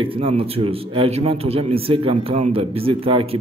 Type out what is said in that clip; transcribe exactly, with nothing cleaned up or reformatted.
Gerektiğini anlatıyoruz. Ercüment Hocam Instagram kanalında bizi takip